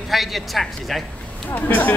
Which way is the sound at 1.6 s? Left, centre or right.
Left.